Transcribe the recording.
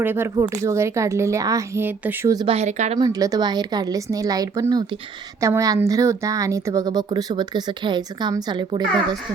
थोडेफार फोटोज वगैरे काढलेले आहेत. तर शूज बाहेर काढ म्हटलं तर बाहेर काढलेच नाही, लाईट पण नव्हती, त्यामुळे अंधार होता. आणि इथं बघा बकरूसोबत कसं खेळायचं काम चालू आहे, पुढे बघाच तुम्ही.